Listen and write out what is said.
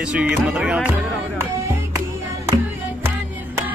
यसो गीत मात्रै गाउँछ।